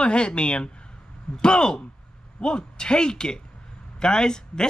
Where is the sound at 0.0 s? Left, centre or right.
Left.